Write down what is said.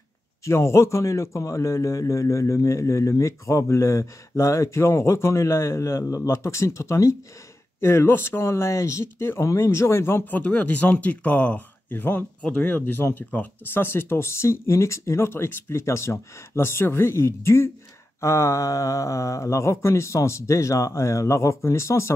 Qui ont reconnu le microbe, qui ont reconnu la toxine tétanique. Et lorsqu'on l'a injecté, au même jour, ils vont produire des anticorps. Ils vont produire des anticorps. Ça, c'est aussi une autre explication. La survie est due à la reconnaissance déjà, la reconnaissance.